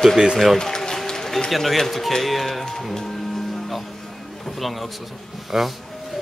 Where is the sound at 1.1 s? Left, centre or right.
Centre.